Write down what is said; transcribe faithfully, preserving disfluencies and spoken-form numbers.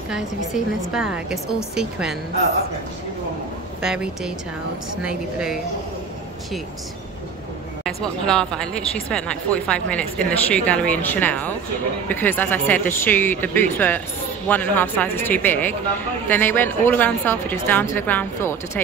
Guys, have you seen this bag? It's all sequins. Very detailed, navy blue. Cute. Guys, what palaver. I literally spent like forty-five minutes in the shoe gallery in Chanel because, as I said, the shoe, the boots were one and a half sizes too big. Then they went all around Selfridges down to the ground floor to take